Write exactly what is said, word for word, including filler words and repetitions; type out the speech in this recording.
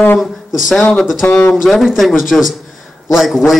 The sound of the toms, everything was just like way.